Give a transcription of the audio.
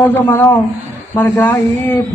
రోజు మనం మన ఈ